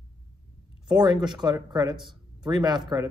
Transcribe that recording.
4 English credits, 3 math credits.